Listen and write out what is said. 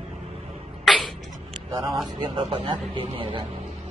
Cara masukin rokoknya begini ya kan.